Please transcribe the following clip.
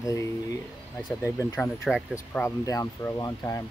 Like I said, they've been trying to track this problem down for a long time.